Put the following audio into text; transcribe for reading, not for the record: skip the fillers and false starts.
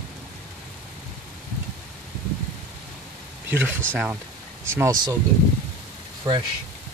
Beautiful sound. It smells so good. Fresh.